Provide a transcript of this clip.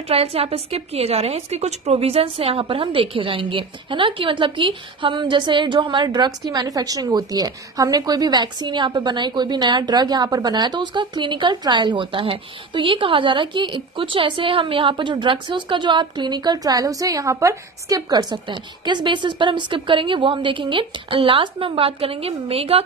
Trials यहाँ पे skip किए जा रहे हैं, इसके कुछ प्रोविजंस यहाँ पर हम देखे जाएंगे, है ना। कि मतलब कि हम जैसे जो हमारे ड्रग्स की मैन्युफैक्चरिंग होती है, हमने कोई भी वैक्सीन यहाँ पे बनाई, कोई भी नया ड्रग यहाँ पर बनाया, तो उसका क्लिनिकल ट्रायल होता है। तो ये कहा जा रहा है कि कुछ ऐसे हम यहाँ पर जो ड्रग्स है उसका जो आप क्लिनिकल ट्रायल है उसे यहाँ पर स्किप कर सकते हैं। किस बेसिस पर हम स्किप करेंगे वो हम देखेंगे। लास्ट में हम बात करेंगे मेगा।